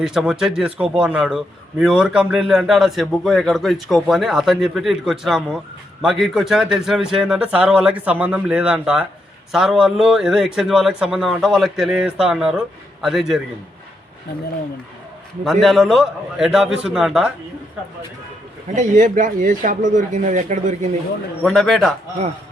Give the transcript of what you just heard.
ఇష్టం వచ్చేది చేసుకోపో అన్నాడు. మీ ఎవరు కంప్లైంట్ అంటే ఆడ సెబ్బుకో ఎక్కడికో ఇచ్చుకోపో అని అతను చెప్పి ఇటుకు వచ్చినాము. మాకు ఇటుకు వచ్చాక తెలిసిన విషయం ఏంటంటే సార్ వాళ్ళకి సంబంధం లేదంట. సార్ వాళ్ళు ఏదో ఎక్స్చేంజ్ వాళ్ళకి సంబంధం అంట, వాళ్ళకి తెలియజేస్తా అన్నారు. అదే జరిగింది. నంద్యాలలో హెడ్ ఆఫీస్ ఉందంట. అంటే ఏ షాప్లో దొరికింది? అది ఎక్కడ దొరికింది? కొండపేట.